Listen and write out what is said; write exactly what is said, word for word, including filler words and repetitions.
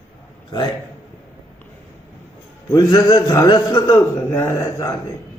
काय पोलिसाचं झालं असलं तर न्यायालयाचा आदेश.